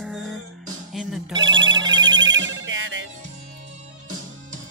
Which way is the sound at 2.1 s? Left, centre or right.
Right.